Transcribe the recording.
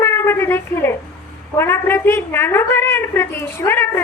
मध्ये देखील आहे. कोणाप्रती? ज्ञानोबारायांप्रती, ईश्वराप्रती.